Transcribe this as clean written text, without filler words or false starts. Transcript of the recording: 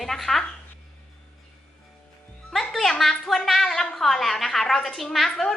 นะคะ เมื่อเกลี่ยมาสก์ทั่วหน้าและลำคอแล้วนะคะ เราจะทิ้งมาสก์ไว้บน